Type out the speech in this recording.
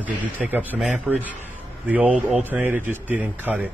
They do take up some amperage. The old alternator just didn't cut it.